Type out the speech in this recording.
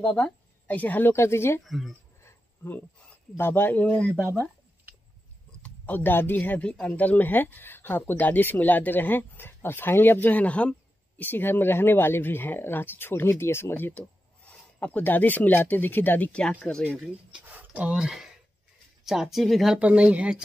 बाबा ऐसे हेलो कर दीजिए। बाबा ये है बाबा, और दादी है अभी अंदर में है। हम आपको दादी से मिला दे रहे हैं। और फाइनली अब जो है ना हम इसी घर में रहने वाले भी हैं, रांची छोड़ ही दिए समझिए। तो आपको दादी से मिलाते, देखिए दादी क्या कर रहे हैं अभी। और चाची भी घर पर नहीं है।